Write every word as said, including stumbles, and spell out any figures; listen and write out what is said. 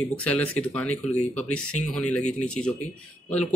Book sellers की दुकानें खुल गई, पब्लिशिंग होने लगी इतनी चीज़ों की, मतलब।